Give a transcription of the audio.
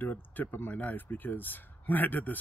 Do a tip of my knife because when I did this